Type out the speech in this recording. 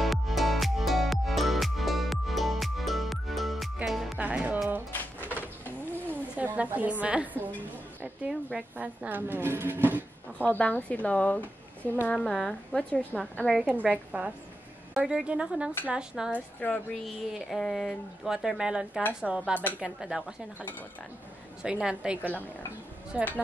Kain na tayo. Sarap na klima. Ito yung breakfast namin. Ako, bang silog. Si Mama. What's your snack? American breakfast. Order din ako ng slush na strawberry and watermelon kaso babalikan pa daw kasi nakalimutan. So, inantay ko lang yun. Sarap na.